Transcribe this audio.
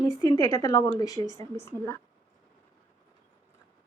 নিশ্চিন্তে এটাতে লবণ বেশি হয়েছে। বিসমিল্লাহ।